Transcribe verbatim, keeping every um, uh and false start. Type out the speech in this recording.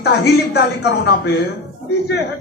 ही लिख डाली कोरोना पे।